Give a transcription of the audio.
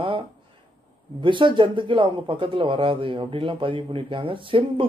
விஷ ஜந்துக்கள் அவங்க பக்கத்தில் வராது அப்படின்லாம் பதிவு பண்ணியிருக்காங்க. செம்பு.